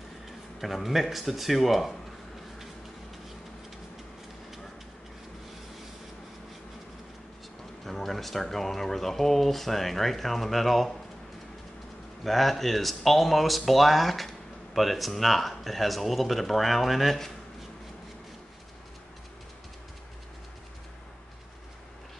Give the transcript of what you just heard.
We're going to mix the two up. And we're going to start going over the whole thing, right down the middle. That is almost black, but it's not. It has a little bit of brown in it.